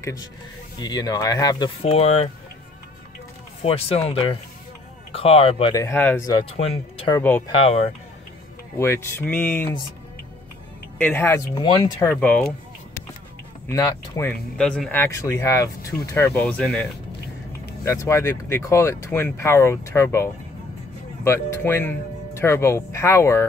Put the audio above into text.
You know, I have the four cylinder car, but it has a twin turbo power, which means it has one turbo, not twin. It doesn't actually have two turbos in it. That's why they call it twin power turbo. But twin turbo power.